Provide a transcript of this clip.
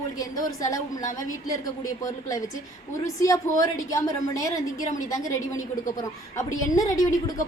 உங்களுக்கு எந்த ஒரு செலவும் இல்லாமல் வீட்டில் இருக்கக்கூடிய பொருட்களை வச்சு ஒரு ருசியாக போர் அடிக்காமல் ரொம்ப நேரம் திங்கிற மணி தாங்க ரெடி பண்ணி கொடுக்க போகிறோம். அப்படி என்ன ரெடி பண்ணி கொடுக்க